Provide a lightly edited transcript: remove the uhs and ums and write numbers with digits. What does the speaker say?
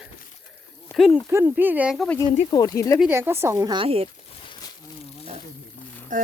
ขึ้นพี่แดงก็ไปยืนที่โขดหินแล้วพี่แดงก็ส่องหาเห็ด เออมันน่าจะเห็นอยู่นะ